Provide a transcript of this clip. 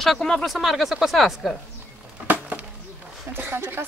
Și acum a vrut să meargă să cosească. Pentru că a încercat.